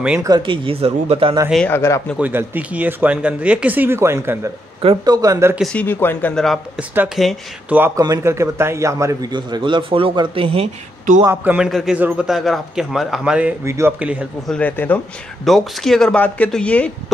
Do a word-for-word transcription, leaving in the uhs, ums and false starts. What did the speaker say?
Comment करके ये ज़रूर बताना है अगर आपने कोई गलती की है इस कॉइन के अंदर या किसी भी कॉइन के अंदर, क्रिप्टो के अंदर किसी भी कॉइन के अंदर आप स्टक हैं तो आप कमेंट करके बताएं, या हमारे videos regular follow करते हैं तो आप कमेंट करके ज़रूर बताएं अगर आपके हमारे हमारे वीडियो आपके लिए हेल्पफुल रहते हैं। तो डॉग्स की अगर बात करें तो ये।